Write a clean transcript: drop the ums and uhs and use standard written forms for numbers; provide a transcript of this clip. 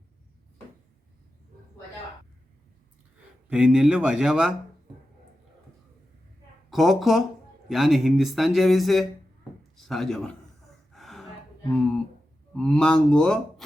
Peynirli vacava. Koko yani Hindistan cevizi. Sadece bana. Mango.